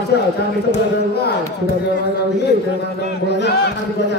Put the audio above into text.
Cantik sebelah dilakukan, sudah dilakukan kali ini, dengan bolanya, angkat bolanya.